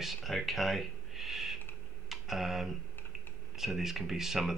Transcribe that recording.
Okay. So these can be some of